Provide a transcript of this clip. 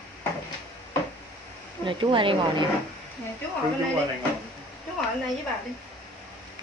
Rồi chú qua đây ngồi nè. Nè, chú ngồi bên đây đi. Chú ngồi bên đây với bà đi.